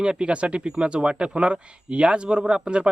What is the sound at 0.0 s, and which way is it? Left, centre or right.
Speech, right.